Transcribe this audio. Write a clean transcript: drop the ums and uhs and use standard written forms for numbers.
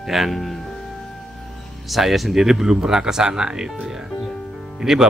Dan saya sendiri belum pernah ke sana itu ya. Ini.